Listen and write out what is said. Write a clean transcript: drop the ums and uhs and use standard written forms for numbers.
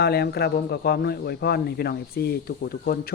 าวแหลมครับผมก็ขออำนวยอวยพรให้พี่น้อง FC ทุกผู้ทุกคน